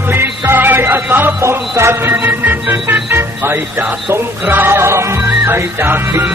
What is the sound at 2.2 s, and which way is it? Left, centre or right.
Organ, right.